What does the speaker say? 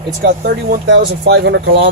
It's got 31,500 kilometers.